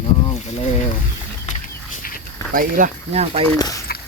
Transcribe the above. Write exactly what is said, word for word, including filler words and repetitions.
น้องไปแล้วไปอีกละย่างไป.